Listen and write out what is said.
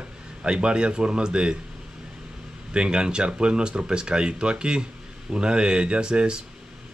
Hay varias formas de enganchar pues nuestro pescadito aquí. Una de ellas es